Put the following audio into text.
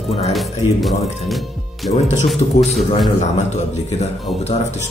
تكون عارف اي برامج تانية. لو انت شفت كورس ال Rhino اللي عملته قبل كده أو بتعرف.